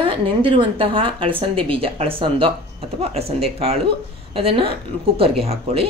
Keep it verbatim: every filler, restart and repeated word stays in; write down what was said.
ನೆಂದಿರುವಂತಹ ಅಲಸಂದೆ ಬೀಜ, ಅಲಸಂದೋ ಅಥವಾ ಅಲಸಂದೆ ಕಾಳು, ಅದನ್ನು ಕುಕ್ಕರ್ಗೆ ಹಾಕ್ಕೊಳ್ಳಿ.